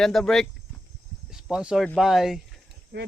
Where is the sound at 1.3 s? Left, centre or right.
Centre.